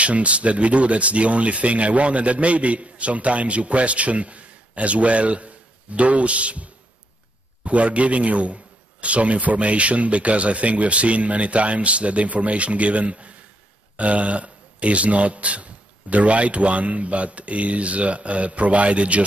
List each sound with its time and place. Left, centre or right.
0.0 s speech: right